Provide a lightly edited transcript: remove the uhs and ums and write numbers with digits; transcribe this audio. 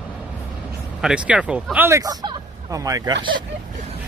Alex, careful. Alex! Oh my gosh.